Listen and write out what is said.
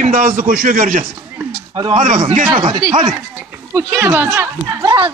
Kim daha hızlı koşuyor göreceğiz. Hadi bakalım, geç bakalım. Hadi. Bu kime bak?